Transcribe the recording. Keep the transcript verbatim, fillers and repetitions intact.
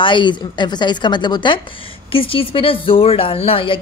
Emphasize का मतलब होता है किस चीज़ पे ना जोर डालना या।